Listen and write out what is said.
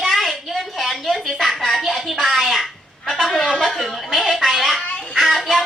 ได้ยื่นแขนยื่นศีรษะค่ะที่อธิบายอ่ะ ก็ต้องลงมาถึงไม่ให้ไปแล้วเตรียม